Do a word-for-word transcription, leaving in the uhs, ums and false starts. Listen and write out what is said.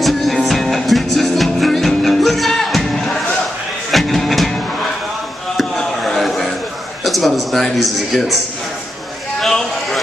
Peaches for free. Look out! All right, man. That's about as nineties as it gets. No.